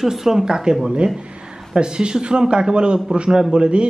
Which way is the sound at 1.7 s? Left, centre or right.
Right.